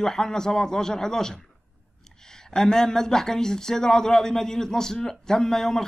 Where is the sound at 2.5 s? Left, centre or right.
Centre.